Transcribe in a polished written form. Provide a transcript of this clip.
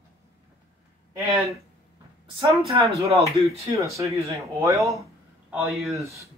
And sometimes what I'll do too, instead of using oil, I'll use